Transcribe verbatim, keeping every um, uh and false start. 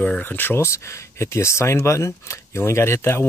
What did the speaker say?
Your controls, hit the assign button. You only gotta hit that